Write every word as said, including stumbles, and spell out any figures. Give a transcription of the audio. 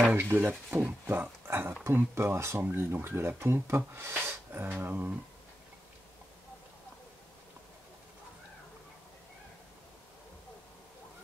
De la pompe, à pompe assembly, donc de la pompe. Euh,